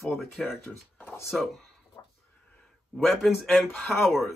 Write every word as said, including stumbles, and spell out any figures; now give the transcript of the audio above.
For the characters. So, weapons and powers.